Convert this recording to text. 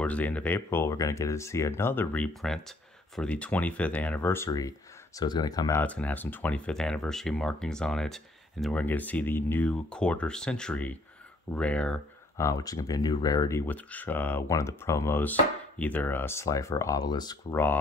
Towards the end of April, we're going to get to see another reprint for the 25th anniversary. So it's going to come out, it's going to have some 25th anniversary markings on it, and then we're going to get to see the new quarter century rare, which is going to be a new rarity with one of the promos, either Slifer, Obelisk, Ra,